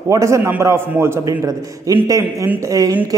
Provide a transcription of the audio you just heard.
What is the number of moles அப்படின்றது. In time in.